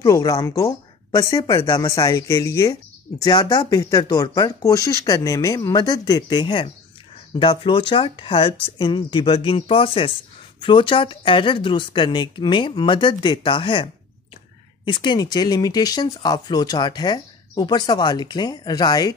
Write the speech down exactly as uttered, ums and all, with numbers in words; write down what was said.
Programme को पसे पर्दा मसाइल के लिए ज़्यादा बेहतर तौर पर कोशिश करने में मदद देते हैं। The flow chart helps in debugging process. Flow chart error दुरुस्त करने में मदद देता है। इसके नीचे limitations of flow chart है। ऊपर सवाल लिख लें, राइट।